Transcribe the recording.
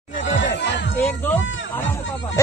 एक दो।